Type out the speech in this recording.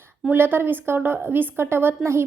मुलं तर विस्कटवत नाही.